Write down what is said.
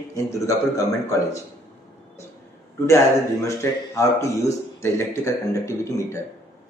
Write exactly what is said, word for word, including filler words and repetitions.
In Durgapur Government College. Today I will demonstrate how to use the electrical conductivity meter.